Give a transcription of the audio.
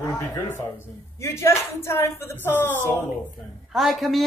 Wouldn't be good if I was in. You're just in time for the This is a poem. solo thing. Hi, come in.